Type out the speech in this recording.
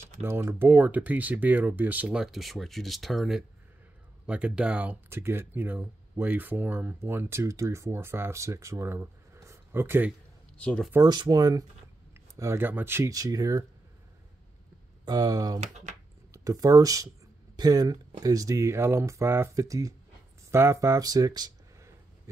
Now on the board, the PCB, it'll be a selector switch. You just turn it like a dial to get, you know, waveform 1, 2, 3, 4, 5, 6 or whatever. Okay, so the first one, I got my cheat sheet here. The first pin is the LM556.